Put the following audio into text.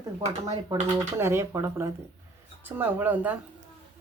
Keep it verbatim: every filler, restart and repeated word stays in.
போட்ட மாதிரி போடுங்க. உப்பு நிறைய போடக்கூடாது. சும்மா இவ்வளோ தான்.